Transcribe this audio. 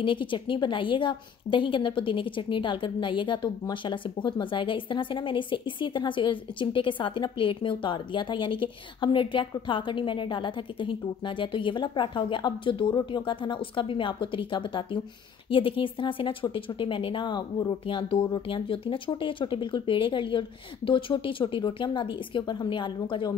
पुदीने की चटनी बनाइएगा, दही के अंदर पुदीने की चटनी डालकर बनाइएगा तो माशाल्लाह से बहुत मज़ा आएगा। इस तरह से ना मैंने इसे इसी तरह से चिमटे के साथ ही ना प्लेट में उतार दिया था, यानी कि हमने डायरेक्ट उठा कर नहीं मैंने डाला था कि कहीं टूट ना जाए। तो ये वाला पराठा हो गया। अब जो दो रोटियों का था ना उसका भी मैं आपको तरीका बताती हूँ। ये देखें, इस तरह से ना छोटे छोटे मैंने ना वो रोटियाँ, दो रोटियाँ जो थी ना छोटे छोटे बिल्कुल पेड़े कर लिए और दो छोटी छोटी रोटियाँ बना दी। इसके ऊपर हमने आलूओं का जो